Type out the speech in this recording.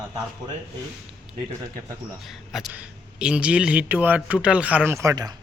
তারপরে এই রেডিয়েটর ক্যাপটা খোলা। আচ্ছা, ইঞ্জিন হিট হওয়ার টোটাল কারণ কয়টা?